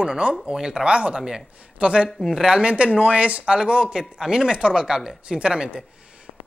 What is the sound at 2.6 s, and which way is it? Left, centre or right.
Speech, right.